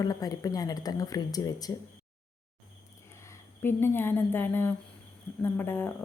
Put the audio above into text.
ഉള്ള പരിപ്പ് ഞാനെടുത്തങ്ങ് ഫ്രിഡ്ജ് വെച്ച്. പിന്നെ ഞാനെന്താണ് നമ്മുടെ.